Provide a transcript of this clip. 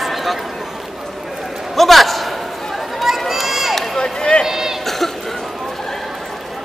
Combate!